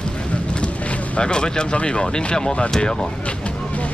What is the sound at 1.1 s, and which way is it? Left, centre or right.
Speech, left.